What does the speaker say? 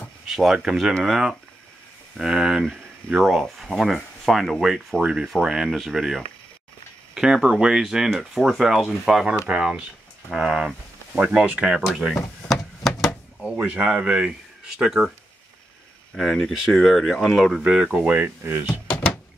Slide comes in and out, and you're off. I want to find a weight for you before I end this video. Camper weighs in at 4,500 pounds. Like most campers, they always have a sticker, and you can see there the unloaded vehicle weight is